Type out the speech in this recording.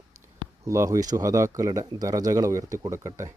അള്ളാഹു ഈ ശുഹദാക്കളുടെ ദറജകളെ ഉയർത്തി കൊടുക്കട്ടെ.